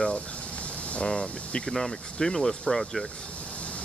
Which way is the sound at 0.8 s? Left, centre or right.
Left.